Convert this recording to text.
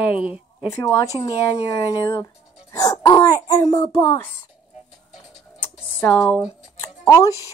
Hey, if you're watching me and you're a noob, I am a boss. So, I'll